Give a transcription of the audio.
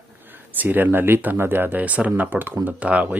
ಸೀರಿಯಲ್ನಲ್ಲಿ ತನ್ನದೇ ಆದ ಹೆಸರನ್ನು ಪಡೆದುಕೊಂಡಂತಹ.